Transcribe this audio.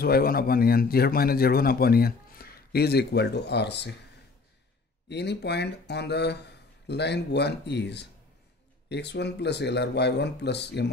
Y1 upon n, z minus z1 upon n is equal to RC. Any point on the line 1 is x1 plus LR, y1 plus M.